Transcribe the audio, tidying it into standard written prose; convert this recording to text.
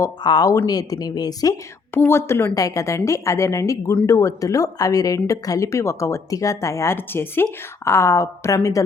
ఆవు నేతిని వేసి పువ్వొత్తులు ఉంటాయి కదండి, అదేనండి గుండు ఒత్తులు, అవి రెండు కలిపి ఒక ఒత్తిగా తయారు చేసి ఆ ప్రమిద.